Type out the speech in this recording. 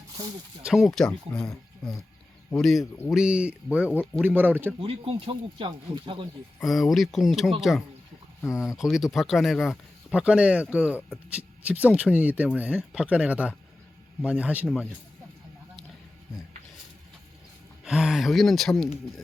청국장. 청국장. 예, 예. 우리 뭐요? 우리 뭐라 그랬죠? 우리콩 청국장 우리 작은 집. 우리콩 청국장. 아, 거기도 박간애가 박간애 그 집성촌이기 때문에 박간애가 다 많이 하시는 말이요. 네. 아, 여기는 참.